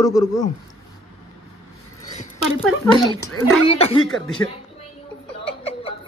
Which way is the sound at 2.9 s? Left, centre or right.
Centre.